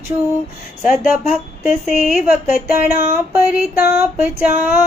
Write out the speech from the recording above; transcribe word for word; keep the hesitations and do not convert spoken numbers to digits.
છું. સદભક્ત સેવક તણા પરિતાપ.